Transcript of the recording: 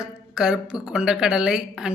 கருப்பு கொண்டக்கடலை.